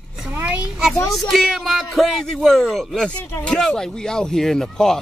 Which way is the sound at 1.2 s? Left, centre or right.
Centre.